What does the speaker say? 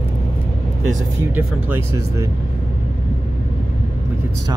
There's a few different places that we could stop.